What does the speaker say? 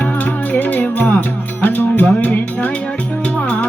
એવા અનુભવી.